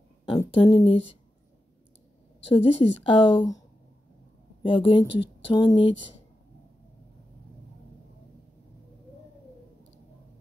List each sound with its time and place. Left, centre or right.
0.2 s speech: left
2.4 s speech: left
4.6 s speech: left